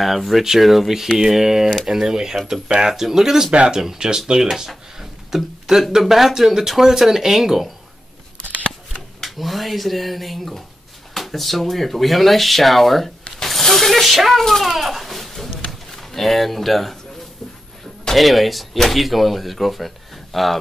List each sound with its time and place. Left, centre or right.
0.0 s speech: centre
9.2 s speech: centre
11.1 s a sound: centre
11.7 s speech: centre
14.6 s a sound: centre
15.9 s speech: centre
18.1 s speech: centre